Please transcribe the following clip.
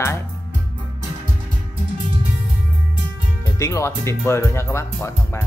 Thì tiếng loa thì tuyệt vời rồi nha các bác, khỏi cần bàn.